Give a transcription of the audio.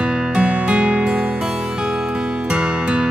(no speech)